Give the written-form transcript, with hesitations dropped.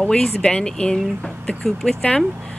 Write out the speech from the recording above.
Always been in the coop with them.